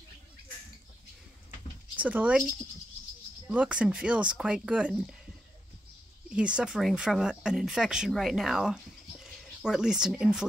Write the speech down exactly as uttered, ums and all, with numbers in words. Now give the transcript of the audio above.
So the leg looks and feels quite good. He's suffering from a, an infection right now, or at least an inflammation.